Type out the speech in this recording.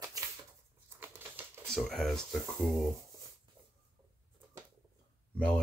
So it has the cool melon.